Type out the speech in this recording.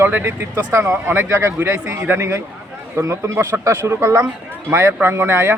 Already তীর্থস্থান অনেক জায়গায় ঘুরাইছি ইদানিং। তো নতুন বছরটা শুরু করলাম মায়ের প্রাঙ্গণে আয়া।